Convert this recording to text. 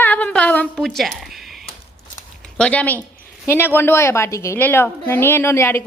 പാവം പാവം പൂച്ച. റോജാമി, നിന്നെ കൊണ്ടുപോയോ പാർട്ടിക്ക്? ഇല്ലല്ലോ. നീ എന്നോട് ചാടി.